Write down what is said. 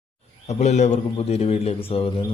അപ്പോൾ എല്ലാവർക്കും പുതിയൊരു വീട്ടിലേക്ക് സ്വാഗതം.